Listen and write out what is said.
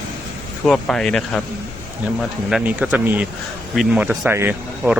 ทั่วไปนะครับเนี่ยมาถึงด้านนี้ก็จะมีวินมอเตอร์ไซค์